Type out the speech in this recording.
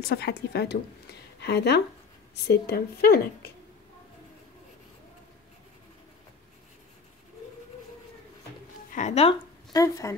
الصفحات اللي فاتوا. هذا c'est un fennec. هذا un fennec.